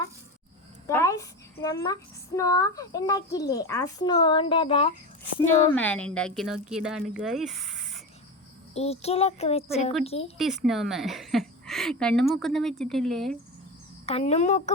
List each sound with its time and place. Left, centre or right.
0.9 s a child's voice: centre
5.7 s a woman's voice: centre
8.7 s speech: centre
10.3 s a woman's voice: centre
14.1 s speech: centre